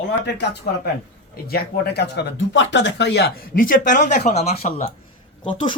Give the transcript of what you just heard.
অলটের কাজ করা প্যান্ট, এই জ্যাকওয়ার্ডের কাজ করা দুপাট্টা দেখো, ইয়া নিচের প্যানেল দেখো না, মাশাআল্লাহ কত।